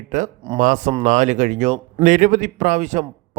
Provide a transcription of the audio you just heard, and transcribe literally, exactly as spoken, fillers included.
മാസം നാല് കഴിഞ്ഞു. നിരവധി പ്രാവശ്യം.